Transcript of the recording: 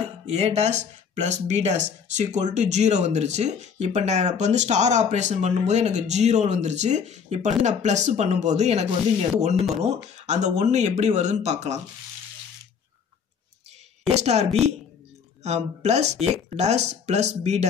A dash plus B dash equal to 0 வந்துருச்சு. இப்போ நான் இப்போ வந்து ஸ்டார் ஆப்ரேஷன் பண்ணும்போது எனக்கு 0 வந்துருச்சு. இப்போ வந்து நான் ப்ளஸ் பண்ணும்போது எனக்கு வந்து இங்கே 1 வரும். அந்த 1 எப்படி வருதுன்னு பார்க்கலாம். A star B plus A dash plus B.